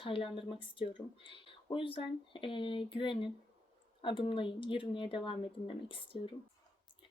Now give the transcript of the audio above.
Detaylandırmak istiyorum. O yüzden güvenin, adımlayın, yürümeye devam edin demek istiyorum.